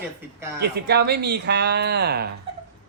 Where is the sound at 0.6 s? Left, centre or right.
Right.